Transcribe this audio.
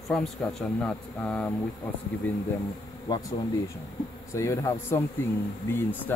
From scratch and not with us giving them wax foundation. So you'd have something being started.